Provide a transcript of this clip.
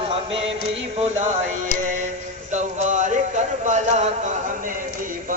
हमें भी बुलाइए, ज़व्वार करबला का हमें भी।